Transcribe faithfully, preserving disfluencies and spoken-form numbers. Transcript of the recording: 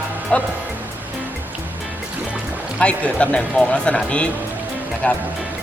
อ๊บ ให้เกิดตำแหน่งฟองลักษณะนี้ นะครับ